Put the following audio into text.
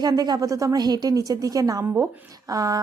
এখান থেকে আপাতত আমরা হেঁটে নিচের দিকে নামবো।